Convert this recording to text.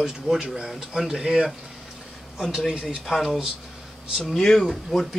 Wood around. Under here, underneath these panels, some new wood.